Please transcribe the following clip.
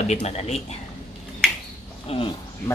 Bit madali.